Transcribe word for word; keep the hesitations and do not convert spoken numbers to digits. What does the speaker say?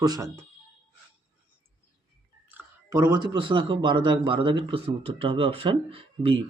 প্রসাদ। পরবর্তী প্রশ্ন দেখো বারো দাগ। বারো দাগের প্রশ্ন উত্তরটা হবে অপশান বি।